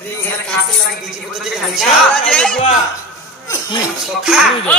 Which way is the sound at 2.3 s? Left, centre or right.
Centre.